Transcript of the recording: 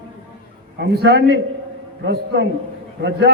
అంశాన్ని ప్రస్తుతం ప్రజా